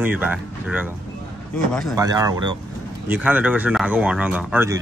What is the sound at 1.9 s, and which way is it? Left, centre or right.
A man's voice, centre.